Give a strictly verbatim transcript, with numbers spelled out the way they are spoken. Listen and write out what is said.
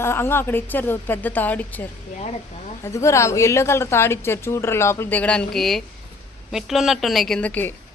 అంగా అక్కడ ఇచ్చారు, పెద్ద తాడు ఇచ్చారు. అదిగో రా, ఎల్లో కలర్ తాడు ఇచ్చారు చూడరా, లోపలికి దిగడానికి మెట్లు ఉన్నట్టున్నాయి కిందకి.